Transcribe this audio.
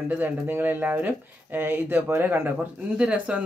ഇതുണ്ട്, നിങ്ങളെല്ലാവരും ഇതേപോലെ കണ്ടോ, കുറച്ച് എന്ത് രസം.